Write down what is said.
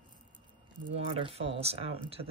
Waterfalls out into the